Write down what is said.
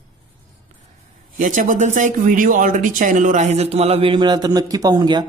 याच्याबद्दलचा एक video already चॅनलवर आहे, जर तुम्हाला वेळ मिळाला तर नक्की पाहून घ्या.